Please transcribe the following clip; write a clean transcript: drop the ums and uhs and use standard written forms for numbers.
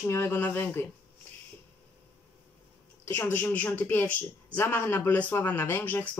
Śmiałego na Węgry. 1081. Zamach na Bolesława na Węgrzech.